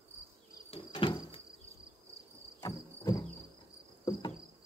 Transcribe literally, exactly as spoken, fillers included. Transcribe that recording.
(no speech)